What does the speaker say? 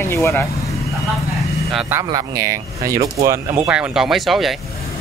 Nhiêu quên rồi? 85 ngàn. À, 85 ngàn, hay nhiều lúc quên. Mũ khoan mình còn mấy số vậy?